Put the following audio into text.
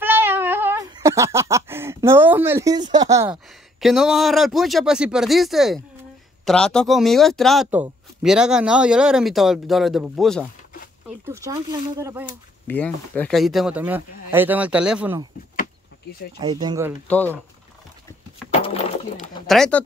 Playa mejor. No, Melissa, que no vas a agarrar pucha, pues si perdiste. Trato conmigo es trato. Hubiera ganado, yo le hubiera invitado el dólar de pupusa. Y tus chanclas no te las veo. Bien, pero es que ahí tengo también, ahí tengo el teléfono. Ahí tengo el todo. Trae.